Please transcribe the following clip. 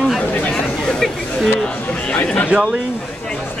See, Jolly.